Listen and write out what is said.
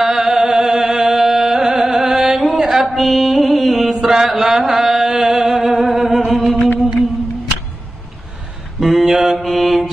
ងឥតស្រាកឡើងញើ។